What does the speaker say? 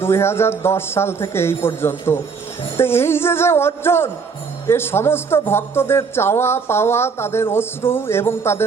2010 সাল থেকে এই পর্যন্ত। তো এই যে যে অর্জন, এ সমস্ত ভক্তদের চাওয়া পাওয়া, তাদের অশ্রু এবং তাদের।